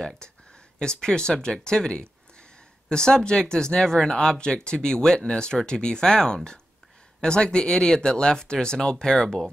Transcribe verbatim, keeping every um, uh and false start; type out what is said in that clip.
It's pure subjectivity. The subject is never an object to be witnessed or to be found. It's like the idiot that left, there's an old parable.